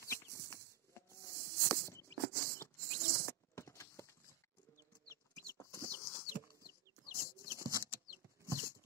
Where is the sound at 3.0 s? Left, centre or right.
Left.